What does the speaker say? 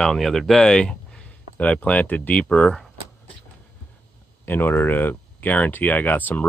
Found the other day that I planted deeper in order to guarantee I got some